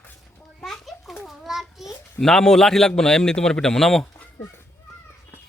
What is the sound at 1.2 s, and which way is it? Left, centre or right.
Child singing, centre.